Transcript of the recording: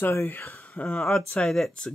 So I'd say that's a